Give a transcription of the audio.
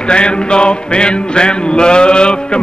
Stand-off pins and love.